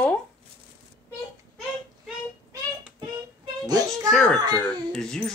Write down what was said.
Which character is usually